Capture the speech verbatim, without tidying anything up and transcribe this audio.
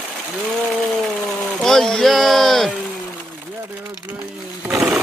No. Oh, yeah. Yeah, they're green.